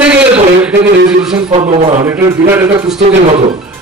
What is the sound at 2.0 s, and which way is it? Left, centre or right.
A man's voice, centre.